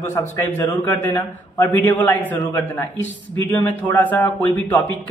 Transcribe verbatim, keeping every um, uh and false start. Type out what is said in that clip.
को सब्सक्राइब जरूर कर देना और वीडियो को लाइक जरूर कर देना। इस वीडियो में थोड़ा सा कोई भी टॉपिक।